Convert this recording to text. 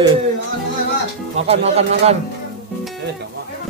Makan, makan, makan.